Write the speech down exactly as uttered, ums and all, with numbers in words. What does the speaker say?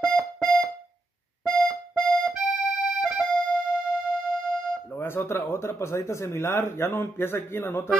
Luego voy a hacer otra, otra pasadita similar. Ya no empieza aquí en la nota.